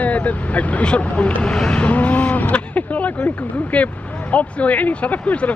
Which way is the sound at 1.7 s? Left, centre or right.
Left.